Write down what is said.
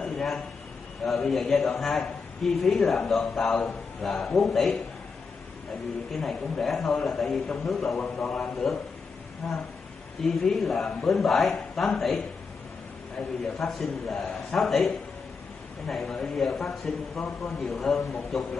Đi ra. Rồi bây giờ giai đoạn 2, chi phí làm đoàn tàu là 4 tỷ. Tại vì cái này cũng rẻ thôi, là tại vì trong nước là hoàn toàn làm được. Chi phí làm bến bãi 8 tỷ. Bây giờ phát sinh là 6 tỷ. Cái này mà bây giờ phát sinh có nhiều hơn một chục.